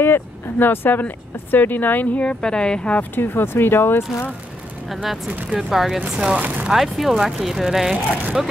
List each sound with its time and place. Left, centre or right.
0.0 s speech: left
2.1 s speech: left
3.0 s speech: left
4.8 s speech: centre
5.3 s speech: right
5.7 s speech: centre
6.1 s speech: right
6.7 s speech: centre